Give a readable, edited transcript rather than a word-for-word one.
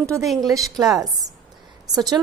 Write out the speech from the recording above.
To the English class. So children,